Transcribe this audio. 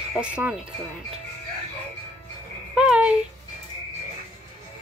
A Sonic Land. Bye!